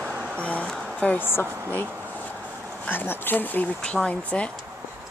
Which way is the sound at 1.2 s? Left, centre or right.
Left.